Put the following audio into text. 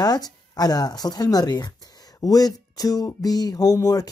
على سطح المريخ. With to be homework.